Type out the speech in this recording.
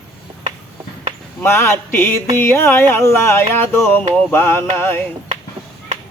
মাটি দিয়া আল্লাহ আদম বানায়।